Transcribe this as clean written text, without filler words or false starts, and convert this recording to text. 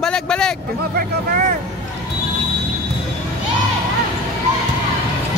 Balik, balik! Cover, cover!